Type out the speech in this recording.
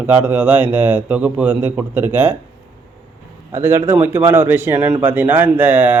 காரணத்துக்காக தான் இந்த தொகுப்பு வந்து கொடுத்துருக்கேன். அதுக்கடுத்து முக்கியமான ஒரு விஷயம் என்னென்னு பார்த்தீங்கன்னா, இந்த